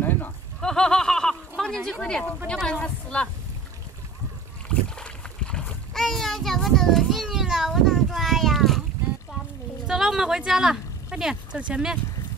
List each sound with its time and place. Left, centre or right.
0.6 s a sound: centre
1.9 s speech: centre
4.6 s boat: centre
5.9 s a child's voice: centre
9.8 s speech: centre
11.1 s a sound: centre
11.5 s speech: centre